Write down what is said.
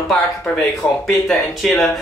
Een paar keer per week gewoon pitten en chillen.